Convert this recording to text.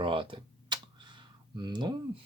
Брати. Ну,